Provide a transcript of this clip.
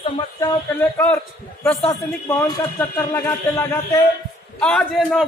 समस्याओं को लेकर प्रशासनिक भवन का चक्कर लगाते लगाते आज ये 9।